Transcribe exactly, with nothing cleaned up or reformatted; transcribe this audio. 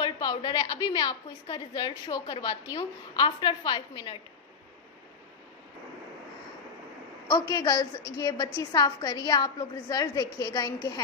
Powder है। अभी मैं आपको इसका रिज़ल्ट शो करवाती हूँ after five minute. Okay girls, ये बच्ची साफ़ करिए, आप लोग रिज़ल्ट देखिएगा इनके।